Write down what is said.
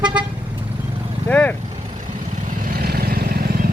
Sir!